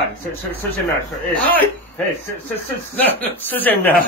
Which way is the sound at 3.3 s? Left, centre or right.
Centre.